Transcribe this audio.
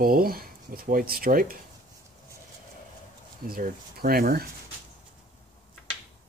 Bowl with white stripe is our primer.